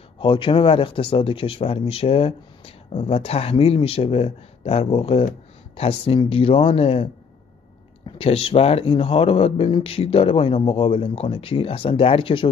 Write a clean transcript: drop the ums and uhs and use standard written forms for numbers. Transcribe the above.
حاکم بر اقتصاد کشور می‌شه و تحمیل می‌شه به در واقع تصمیم گیران کشور، اینها رو باید ببینیم کی داره با اینا مقابله می‌کنه، کی اصلا درکش رو.